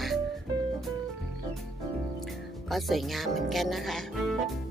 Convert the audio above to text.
ก็สวยงามเหมือนกันนะคะ